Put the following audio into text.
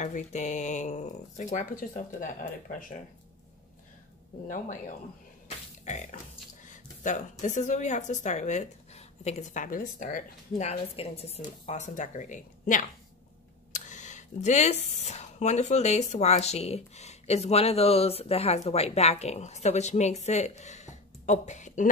Everything. It's like, why put yourself through that added pressure? No, ma'am. All right. So this is what we have to start with. I think it's a fabulous start. Now let's get into some awesome decorating. Now, this wonderful lace washi is one of those that has the white backing, so which makes it